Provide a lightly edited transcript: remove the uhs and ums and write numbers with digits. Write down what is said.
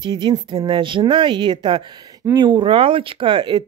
Единственная жена, и это не Уралочка, это